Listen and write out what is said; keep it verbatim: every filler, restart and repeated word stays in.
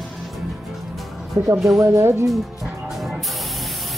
Pick up the wet edging.